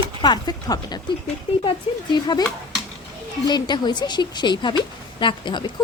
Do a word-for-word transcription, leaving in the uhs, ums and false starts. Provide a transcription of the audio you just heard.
Perfect হবে না। ঠিক দেখতেই পাচ্ছেন যেভাবে ব্লেন্ডটা হয়েছে ঠিক সেইভাবেই রাখতে হবে। খুব।